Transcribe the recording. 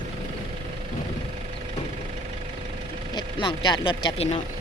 เฮ็ดหม่องจอดรถจ้ะพี่น้อง